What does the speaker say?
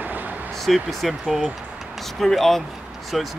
Super simple. Screw it on so it's